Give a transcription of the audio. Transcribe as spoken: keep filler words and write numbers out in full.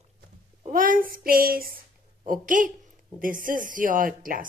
Ones place. Okay, this is your class.